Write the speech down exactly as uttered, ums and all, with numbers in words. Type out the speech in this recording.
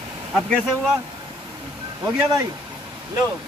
अब कैसे हुआ? हो गया भाई, लो।